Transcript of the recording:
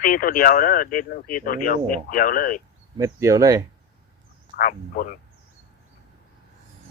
4ตัวเดียวเด้อเด่น14ตัวเดียว โอ้ เม็ดเดียวเลย เม็ดเดียวเลย ครับบน